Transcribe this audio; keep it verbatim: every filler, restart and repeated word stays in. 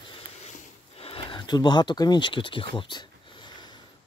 Тут багато камінчиків таких, хлопці.